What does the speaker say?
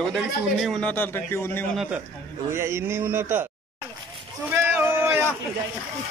देखै छी उन्नी उनतर, देखी उन्नी उनतर, एगो या इन्नी उनतर। सुबह हो या।